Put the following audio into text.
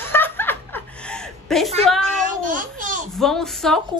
Pessoal, vamos só com